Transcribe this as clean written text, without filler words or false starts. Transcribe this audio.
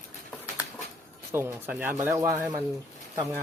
ส่งสัญญาณมาแล้วว่าให้มันทำงาน